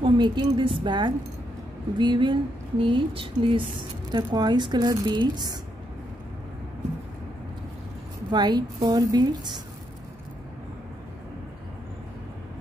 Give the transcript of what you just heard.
For making this bag, we will need these turquoise color beads, white pearl beads,